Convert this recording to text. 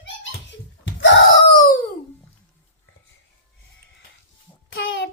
Go!